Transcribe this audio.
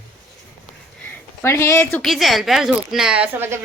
पण हे चुकीचं आहे अल्प्या, झोपणं असं. मतलब.